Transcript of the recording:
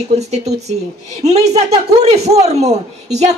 Конституції. Ми за таку реформу, як